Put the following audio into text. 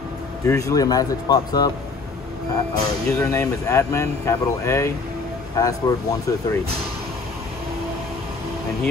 Usually a message pops up. Username is admin, capital A, password 123. And here.